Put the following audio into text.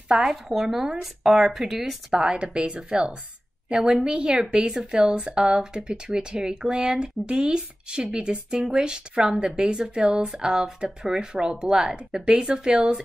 Five hormones are produced by the basophils. Now, when we hear basophils of the pituitary gland, these should be distinguished from the basophils of the peripheral blood. The basophils